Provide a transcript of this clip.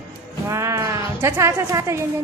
ว้าว ช้าๆช้าๆใจเย็นๆ